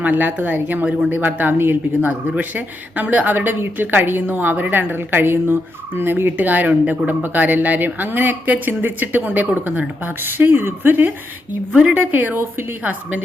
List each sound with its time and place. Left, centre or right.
0.0 s a woman's voice: right
12.8 s a woman's voice: right